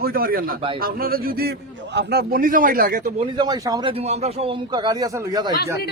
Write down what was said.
হইতে পারি না। আপনারা যদি আপনার বনি জামাই লাগে তো বনি জামাই সামনে দিব, আমরা সব অমুকা গাড়ি আছে লইয়া যাই।